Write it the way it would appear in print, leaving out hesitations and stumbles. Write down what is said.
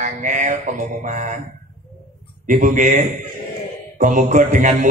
Angel pengumuman. Ibu nggih. Muga dengan.